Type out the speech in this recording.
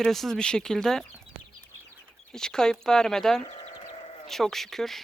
Sırasız bir şekilde hiç kayıp vermeden çok şükür.